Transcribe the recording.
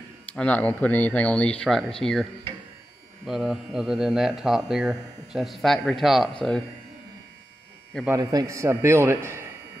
I'm not going to put anything on these tractors here, but other than that top there, which that's factory top, so everybody thinks I built it.